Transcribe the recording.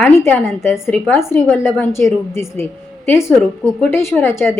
आणि त्यानंतर श्रीपाद श्रीवल्लभांचे रूप दिसले. ते स्वरूप कुक्कुटेश्वराच्या.